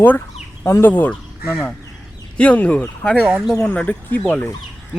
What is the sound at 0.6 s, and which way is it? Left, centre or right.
Speech, left.